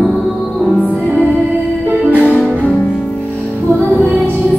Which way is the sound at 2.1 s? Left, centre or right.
Right.